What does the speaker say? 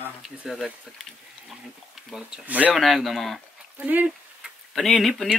बहुत अच्छा, बढ़िया बनाया एकदम। पनीर पनीर नहीं, पनीर।